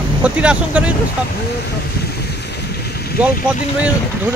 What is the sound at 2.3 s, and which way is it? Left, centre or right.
Boat, left.